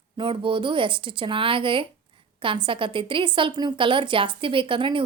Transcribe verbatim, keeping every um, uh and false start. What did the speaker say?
ನೋಡ್ಬೋದು ಎಷ್ಟು ಚೆನ್ನಾಗಿ ಕಾಣ್ಸಕತ್ತೈತ್ರಿ. ಸ್ವಲ್ಪ ನೀವು ಕಲರ್ ಜಾಸ್ತಿ ಬೇಕಂದ್ರೆ ನೀವು.